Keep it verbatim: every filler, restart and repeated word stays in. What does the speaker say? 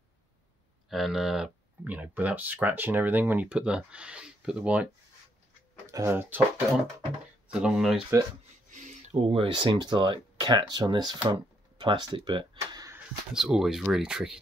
And uh, you know, without scratching everything when you put the put the white uh, top bit on, the long nose bit always seems to like catch on this front plastic bit. It's always really tricky.